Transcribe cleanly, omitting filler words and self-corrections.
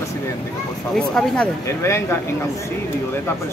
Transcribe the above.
Presidente, que por favor Luis Abinader. Él venga en auxilio de esta persona.